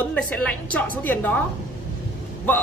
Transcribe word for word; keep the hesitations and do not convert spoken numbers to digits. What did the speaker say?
Tuấn sẽ lãnh trọn số tiền đó. Vợ.